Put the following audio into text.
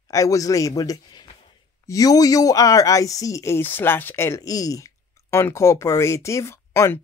I was labeled UURICA/LE, uncooperative,